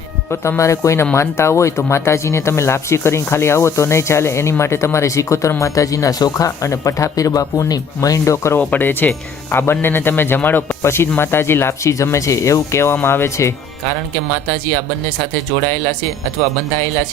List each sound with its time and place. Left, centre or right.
0.3 s speech: left
8.2 s speech: left
8.5 s speech: left